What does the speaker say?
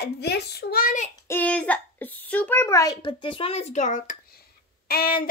This one is super bright, but this one is dark. And